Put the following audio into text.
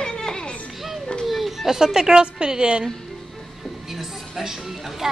Let's let the girls put it in.